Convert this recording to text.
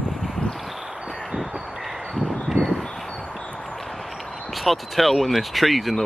It's hard to tell when there's trees in the